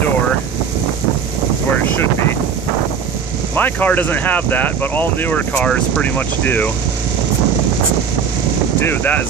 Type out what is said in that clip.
Door is where it should be. My car doesn't have that, but all newer cars pretty much do. Dude, that is